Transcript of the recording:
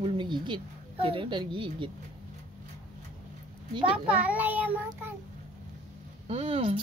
Belum digigit. Kira udah digigit. Gigit. Bapak lah yang makan.